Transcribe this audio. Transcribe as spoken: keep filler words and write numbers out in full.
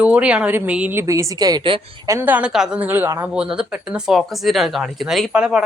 സ്റ്റോറിയാണ് അവർ മെയിൻലി ബേസിക്കായിട്ട് എന്താണ് കഥ നിങ്ങൾ കാണാൻ പോകുന്നത് പെട്ടെന്ന് ഫോക്കസ് ചെയ്തിട്ടാണ് കാണിക്കുന്നത്. അല്ലെങ്കിൽ പല പട.